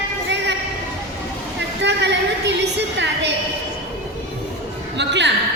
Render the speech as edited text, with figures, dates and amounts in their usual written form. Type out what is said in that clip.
ತತ್ವಗಳನ್ನು ತಿಳಿಸುತ್ತಾರೆ. ಮಕ್ಕಳ.